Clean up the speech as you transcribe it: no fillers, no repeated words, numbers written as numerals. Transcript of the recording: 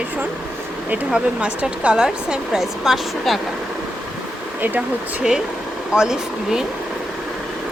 এটা হবে mustard colour, same price 500 টাকা। এটা হচ্ছে অলিভ গ্রিন।